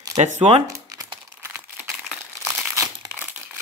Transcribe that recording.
Next one.